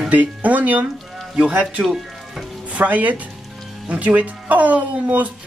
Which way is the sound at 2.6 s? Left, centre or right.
Right.